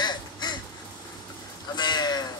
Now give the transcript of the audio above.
Amen.